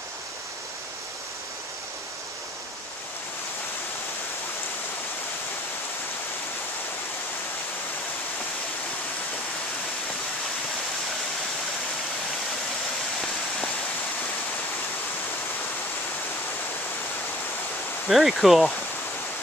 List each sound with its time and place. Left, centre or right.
18.0 s speech: centre